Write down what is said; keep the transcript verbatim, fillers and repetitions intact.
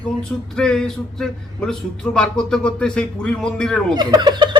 কোন সূত্রে, এই সূত্রে, বলে সূত্র বার করতে করতে সেই পুরীর মন্দিরের মতো।